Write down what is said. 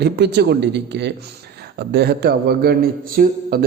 പഠിപ്പിച്ചു കൊണ്ടിരിക്കെ അദ്ദേഹത്തെ അവഗണിച്ച്.